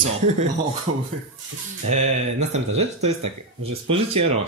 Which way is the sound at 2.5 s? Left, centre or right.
Centre.